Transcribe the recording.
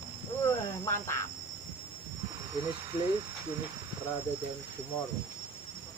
Mantap. Innisfree finish rather than tomorrow.